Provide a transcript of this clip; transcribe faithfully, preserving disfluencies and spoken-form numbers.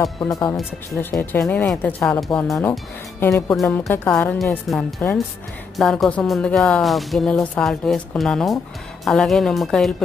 తప్పకుండా కామెంట్ సెక్షన్లో షేర్ చేయండి. నేనైతే చాలా బాగున్నాను. నేను ఇప్పుడు నిమ్మకాయ కారం చేస్తున్నాను ఫ్రెండ్స్. దానికోసం ముందుగా గిన్నెలో సాల్ట్ వేసుకున్నాను. అలాగే నిమ్మకాయలు.